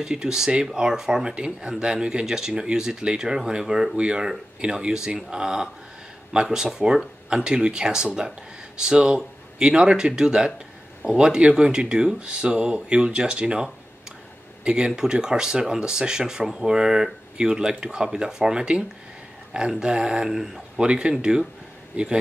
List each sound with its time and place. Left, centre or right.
0.0 s speech: centre
20.8 s a man's voice: right